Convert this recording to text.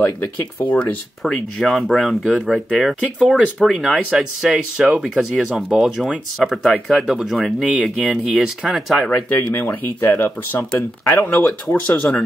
Like, the kick forward is pretty John Brown good right there. Kick forward is pretty nice, I'd say so, because he is on ball joints. Upper thigh cut, double jointed knee. Again, he is kind of tight right there. You may want to heat that up or something. I don't know what torso's underneath.